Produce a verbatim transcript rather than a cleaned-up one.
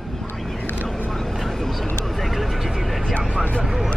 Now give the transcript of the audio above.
寡言少话，他总是能够在歌曲之间的讲话段落。